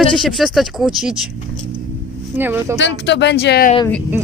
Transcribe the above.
Chcecie się przestać kłócić. Nie, bo to Ten, kto będzie.